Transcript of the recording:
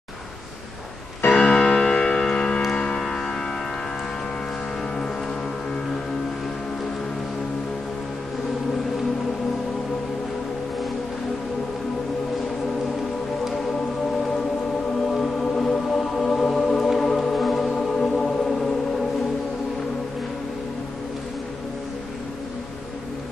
(no speech)